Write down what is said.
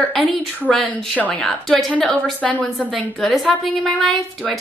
Any trend showing up? Do I tend to overspend when something good is happening in my life? Do I